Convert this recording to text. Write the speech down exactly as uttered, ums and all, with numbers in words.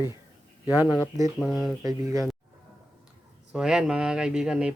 Yan ang update, mga kaibigan. So ayan, mga kaibigan,